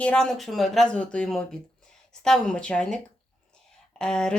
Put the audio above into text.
Ранок, що ми одразу готуємо обід. Ставимо чайник.